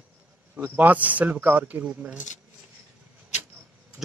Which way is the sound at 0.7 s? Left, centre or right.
Right.